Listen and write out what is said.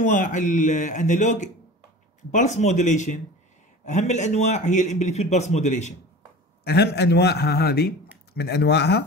أنواع ال analog pulse modulation، اهم الأنواع هي ال amplitude pulse modulation. اهم أنواعها هذه من أنواعها.